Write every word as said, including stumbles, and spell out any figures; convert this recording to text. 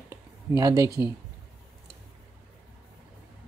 यहाँ देखिए।